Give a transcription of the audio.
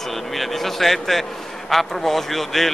Del 2017 a proposito del